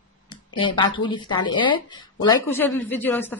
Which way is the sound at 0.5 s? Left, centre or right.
Centre.